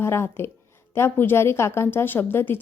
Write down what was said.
राहते. त्या पुजारी काकांचा शब्द.